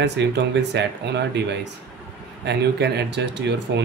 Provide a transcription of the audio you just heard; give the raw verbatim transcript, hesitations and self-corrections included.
Ringtone will set on our device, and you can adjust your phone.